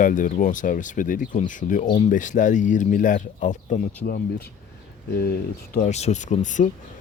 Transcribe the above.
De bir bonservis bedeli konuşuluyor. 15'ler 20'ler alttan açılan bir tutar söz konusu.